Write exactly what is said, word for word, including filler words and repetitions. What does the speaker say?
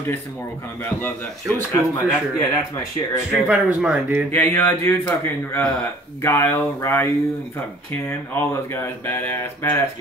Dissing Mortal Kombat, love that shit. It was cool for that's my, that's, sure. Yeah, that's my shit right there. Street Fighter was mine, dude. Yeah, you know what, dude? Fucking uh, Guile, Ryu, and fucking Ken. All those guys, badass, badass.